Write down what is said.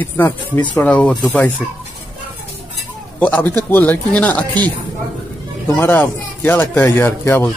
कितना मिस कर रहा हूँ दुबई से। वो अभी तक वो लड़की है ना अखी, तुम्हारा क्या लगता है यार, क्या बोलते?